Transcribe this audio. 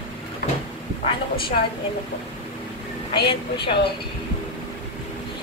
Paano ko siya, ano po. Ayan po siya, oh.